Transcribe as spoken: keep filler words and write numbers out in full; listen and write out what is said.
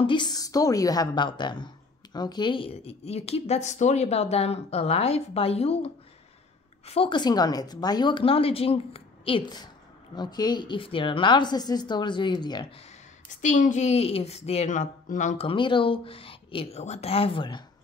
This story you have about them, okay? You keep that story about them alive by you focusing on it, by you acknowledging it, okay? If they're a narcissist towards you, if they're stingy, if they're not non-committal, if whatever.